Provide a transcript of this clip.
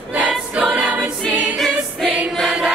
Let's go now and see this thing that